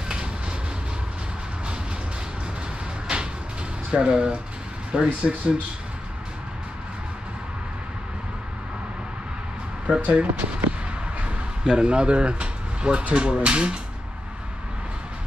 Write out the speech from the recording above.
It's got a 36-inch prep table. Got another work table right here.